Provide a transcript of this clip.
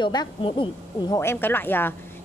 Nhiều bác muốn ủng hộ em cái loại.